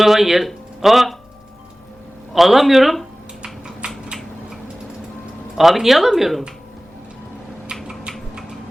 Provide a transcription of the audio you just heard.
Lan yer. Aa! Alamıyorum. Abi niye alamıyorum?